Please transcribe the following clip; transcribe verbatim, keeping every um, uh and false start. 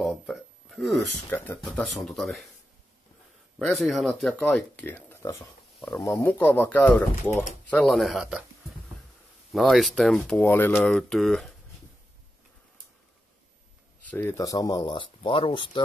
On hyyskät, että tässä on tota niin vesihanat ja kaikki. Että tässä on varmaan mukava käydä, kun on sellainen hätä. Naisten puoli löytyy. Siitä samanlaista varustelua.